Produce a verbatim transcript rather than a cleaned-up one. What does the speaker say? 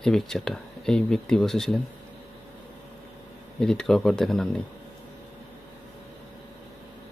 এই পিকচারটা, এই ব্যক্তি বসেছিলেন, এডিট করার পর দেখেন আর নেই।